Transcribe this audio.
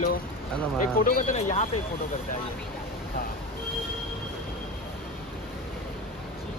Hello, एक photo करते ना, यहाँ पे एक फोटो करते हैं। हाँ।